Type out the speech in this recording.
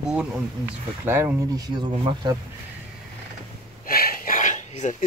Boden und diese Verkleidung hier, die ich hier so gemacht habe. Ja, wie gesagt,